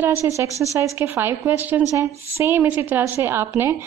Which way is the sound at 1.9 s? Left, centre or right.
Right.